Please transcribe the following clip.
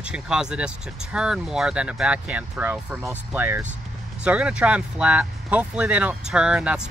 Which can cause the disc to turn more than a backhand throw for most players. So we're gonna try them flat. Hopefully they don't turn. That's